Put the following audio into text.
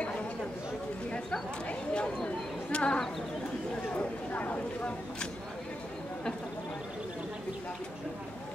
Wie heißt das? Ja.